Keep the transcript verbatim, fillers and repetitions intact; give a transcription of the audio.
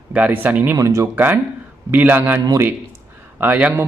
Garisan ini menunjukkan bilangan murid. Uh, yang.